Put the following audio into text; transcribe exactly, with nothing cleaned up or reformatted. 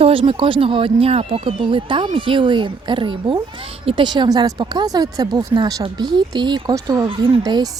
Тож ми кожного дня, поки були там, їли рибу. І те, що я вам зараз показую, це був наш обід, і коштував він десь.